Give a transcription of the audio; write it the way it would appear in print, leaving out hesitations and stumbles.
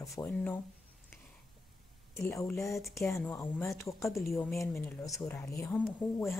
إنه الأولاد كانوا أو ماتوا قبل يومين من العثور عليهم، وهو.